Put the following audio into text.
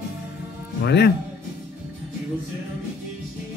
Olha.